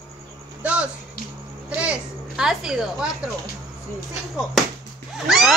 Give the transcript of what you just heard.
2, 3, Ácido. 4, 5.